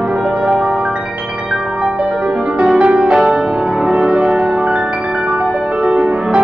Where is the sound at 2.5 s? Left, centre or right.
Right.